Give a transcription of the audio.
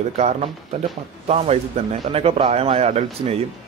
കാരണം തന്റെ 10-ാം വയസ്സിൽ തന്നെ തന്നെക്കാൾ പ്രായമായ അഡൽട്സിനെയും